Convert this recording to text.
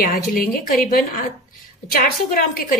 प्याज लेंगे, करीबन 400 ग्राम के करीब।